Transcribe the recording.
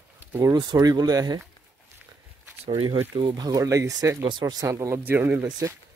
গৰু চৰিবলৈ আহে, চৰি হয়তো ভাগৰ লাগিছে, গছৰ ছাঁত অলপ জিৰণি লৈছে।